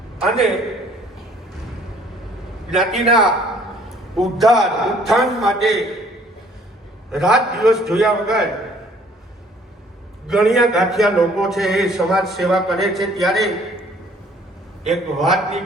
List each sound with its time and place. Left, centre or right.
0.2 s a man's voice: centre
2.6 s a man's voice: centre
7.1 s a man's voice: centre
10.2 s a man's voice: centre
14.8 s a man's voice: centre